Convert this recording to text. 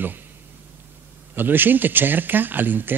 L'adolescente cerca all'interno